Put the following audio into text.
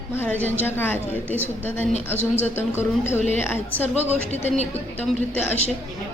महाराजांच्या काळातले, ते सुद्धा त्यांनी अजून जतन करून ठेवलेले आहेत. सर्व गोष्टी त्यांनी उत्तमरित्या असे.